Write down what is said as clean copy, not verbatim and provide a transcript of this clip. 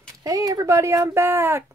Hey everybody, I'm back.